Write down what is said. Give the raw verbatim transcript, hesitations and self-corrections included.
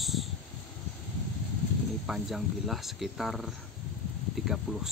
Ini panjang bilah sekitar tiga puluh.